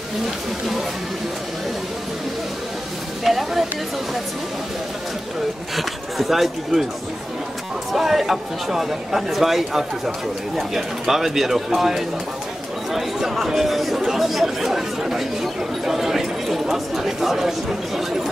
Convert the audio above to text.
Bärlauch oder Dillsoße dazu? Seid gegrüßt. Zwei Apfelschorle. Zwei Apfelsaftschorle hätten Sie gerne. Machen wir doch für Sie.